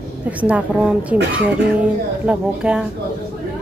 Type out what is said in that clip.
داك ناغروم تيمجارين لافوكا.